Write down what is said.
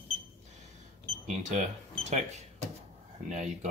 Enter, tick, and now you've got